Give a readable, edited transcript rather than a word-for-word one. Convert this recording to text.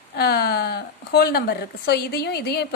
Whole number இருக்குது. So இதையும் இதையும் இப்போ.